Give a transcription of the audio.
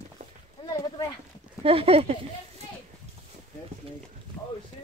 Ándale, vete para allá.